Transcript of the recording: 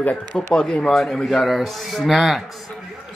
We got the football game on and we got our snacks.